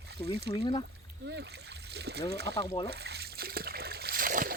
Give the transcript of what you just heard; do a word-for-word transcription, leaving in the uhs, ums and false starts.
สวิงสวิงกันนะ เร็วเอาปากบอลแล้ว